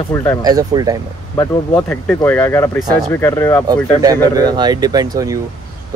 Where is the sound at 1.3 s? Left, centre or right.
Centre.